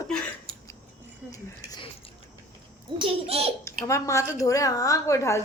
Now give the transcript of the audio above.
আমার মা তো ধরে আ করে ঢাল।